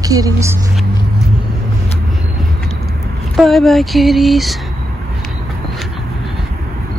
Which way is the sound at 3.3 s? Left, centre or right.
Centre.